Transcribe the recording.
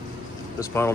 This final